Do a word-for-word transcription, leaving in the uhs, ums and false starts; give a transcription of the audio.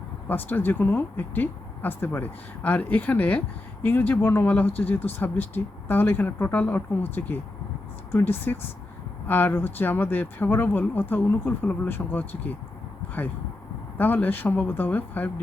পাঁচটা যে কোনো একটি আসতে পারে। আর এখানে ইংরেজি বর্ণমালা হচ্ছে যেহেতু ছাব্বিশটি, তাহলে এখানে টোটাল আউটকাম হচ্ছে কি টোয়েন্টি সিক্স, আর হচ্ছে আমাদের ফেভারেবল অর্থাৎ অনুকূল ফলাফলের সংখ্যা হচ্ছে কি ফাইভ। তাহলে সম্ভাব্যতা হবে ফাইভ।